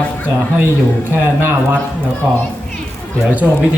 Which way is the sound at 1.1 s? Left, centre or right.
Right.